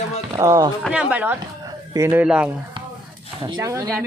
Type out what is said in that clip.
Oh, Ano yung balot? Pinoy lang. Isang agad.